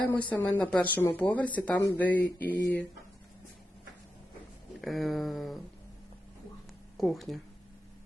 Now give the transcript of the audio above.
Ми на першому поверсі, там, де і кухня.